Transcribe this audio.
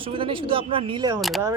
অসুবিধা নেই, শুধু আপনার নিলে হলো। দাদা।